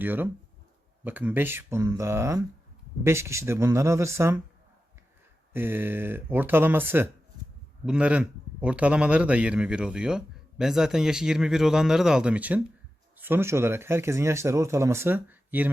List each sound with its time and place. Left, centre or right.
0.0 s speech: centre
5.5 s a man's voice: centre